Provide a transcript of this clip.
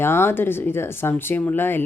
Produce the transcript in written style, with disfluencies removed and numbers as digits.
യാതൊരു വിധ സംശയമുള്ള.